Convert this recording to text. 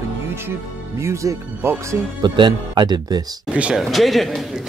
YouTube, music, boxing. But then I did this. Appreciate it. JJ.